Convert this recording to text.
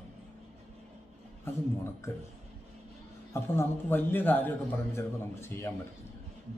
അത് മുടക്കരുത്. അപ്പോൾ നമുക്ക് വലിയ കാര്യമൊക്കെ പറയുമ്പോൾ ചിലപ്പോൾ നമുക്ക് ചെയ്യാൻ പറ്റില്ല.